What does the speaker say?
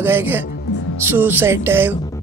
लगाया गया, suicide dive.